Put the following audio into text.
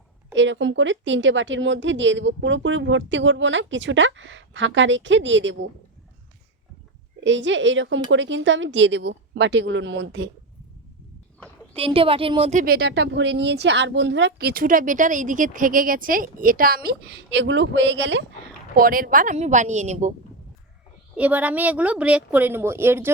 এরকম করে তিনটে বাটির মধ্যে দিয়ে দেবো। পুরোপুরি ভর্তি করব না, কিছুটা ফাঁকা রেখে দিয়ে দেব। এই যে এইরকম করে কিন্তু আমি দিয়ে দেবো বাটিগুলোর মধ্যে। তিনটে বাটির মধ্যে বেটারটা ভরে নিয়েছি। আর বন্ধুরা কিছুটা বেটার এইদিকে থেকে গেছে, এটা আমি এগুলো হয়ে গেলে পরের বার আমি বানিয়ে নেব। এবার আমি এগুলো ব্রেক করে নেব। এর জন্য।